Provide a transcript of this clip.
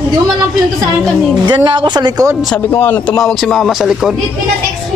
Hindi mo man lang pinunta sa akin kanina. Diyan nga ako sa likod. Sabi ko nga, tumawag si mama sa likod. Di, pinatext.